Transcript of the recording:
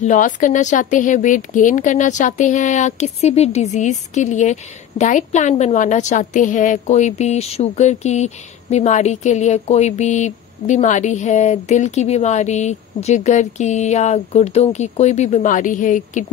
Loss करना चाहते हैं, वेट गेन करना चाहते हैं या किसी भी डिजीज़ के लिए डाइट प्लान बनवाना चाहते हैं, कोई भी शुगर की बीमारी के लिए, कोई भी बीमारी है, दिल की बीमारी, जिगर की या गुर्दों की कोई भी बीमारी है, किडनी।